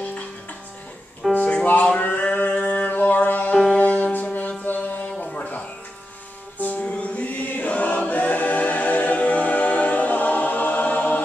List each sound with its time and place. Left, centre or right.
1.3 s music: left
2.0 s a sound: left
3.7 s music: left
5.2 s music: left
6.6 s music: left